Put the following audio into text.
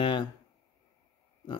No.